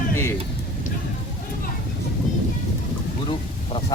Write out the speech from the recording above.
గురు.